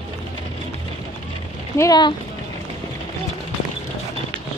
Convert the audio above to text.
Mira.